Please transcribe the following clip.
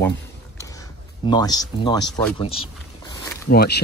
One. Nice, nice fragrance. Right.